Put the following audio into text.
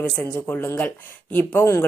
செஞ்சு கொள்ளுங்கள். இப்போ உங்க.